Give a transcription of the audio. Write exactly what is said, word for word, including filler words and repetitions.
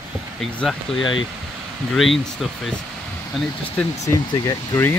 Exactly how green stuff is, and it just didn't seem to get green.